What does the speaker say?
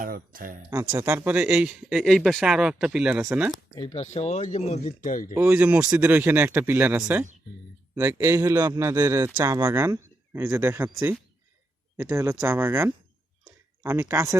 হ্যাঁ। আচ্ছা, তারপরে এই এই পাশে আরো একটা পিলার আছে না? এই পাশে ওই যে মসজিদটা, ওই যে মসজিদের ওইখানে একটা পিলার আছে। দেখ, এই হলো আপনাদের চা বাগান, এই যে দেখাচ্ছি, এটা হলো চা বাগান। আমি কাছে।